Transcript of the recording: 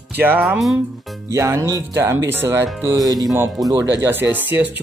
Jam. Yang ni kita ambil 150 darjah Celsius.